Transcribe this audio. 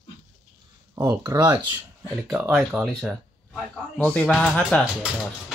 All right, eli aikaa lisää. Aikaa Me oltiin vähän hätäisiä taas.